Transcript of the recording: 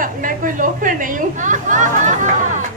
मैं कोई लोफर नहीं हूँ।